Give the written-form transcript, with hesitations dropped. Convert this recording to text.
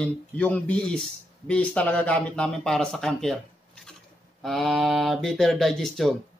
Yung BS. BS talaga gamit namin para sa kanker. Better digestion.